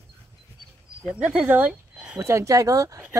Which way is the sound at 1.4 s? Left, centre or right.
Right.